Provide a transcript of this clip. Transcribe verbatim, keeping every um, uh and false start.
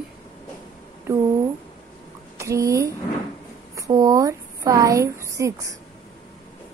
Two, three, four, five, six.